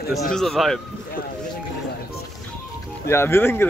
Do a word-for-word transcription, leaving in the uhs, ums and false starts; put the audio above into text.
This is a vibe. Yeah, Villain.